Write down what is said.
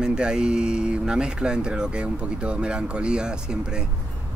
Hay una mezcla entre lo que es un poquito melancolía siempre.